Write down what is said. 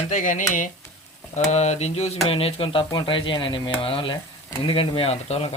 అంతేగాని దీన్ని చూసి మేము నేర్చుకుని తప్పకుండా ట్రై చేయనండి మేము అనలే, ఎందుకంటే మేము అంత.